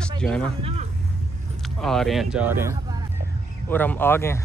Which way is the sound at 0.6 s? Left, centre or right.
Centre.